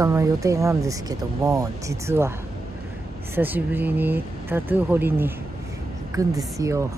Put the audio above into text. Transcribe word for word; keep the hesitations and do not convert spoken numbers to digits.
の予定なんですけども、実は久しぶりにタトゥー彫りに行くんですよ。